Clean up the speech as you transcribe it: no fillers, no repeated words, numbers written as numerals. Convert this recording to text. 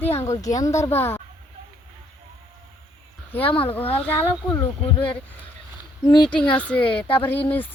আঙ্গর জ্ঞানদার বা হে আমার হালকা আলাপ করলো, কইলো মিটিং আছে, তারপর।